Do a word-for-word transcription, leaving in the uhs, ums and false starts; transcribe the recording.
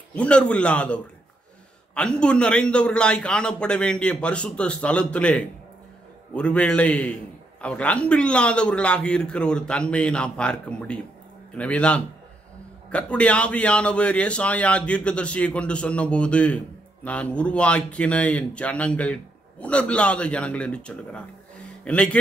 உணர்வில்லாதவர்கள். அன்பு நிறைந்தவர்களாய் காணப்பட வேண்டிய பரிசுத்த ஸ்தலத்திலே ஒருவேளை அவர்கள் அன்பில்லாதவர்களாக இருக்கிற ஒரு தன்மையை நாம் பார்க்க முடியும். எனவேதான் கர்த்தருடைய ஆவியானவர் ஏசாயா தீர்க்கதரிசியை கொண்டு சொன்னபோது, நான் உருவாக்கின என் ஜனங்கள் உணர்வில்லாத ஜனங்கள் என்று சொல்லுகிறார். என்னை.